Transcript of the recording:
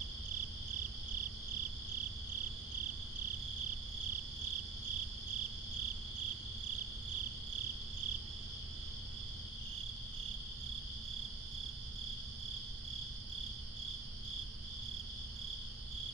(no speech)